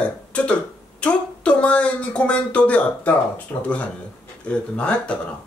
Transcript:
ちょっと前にコメントであった、ちょっと待ってくださいね。何やったかな。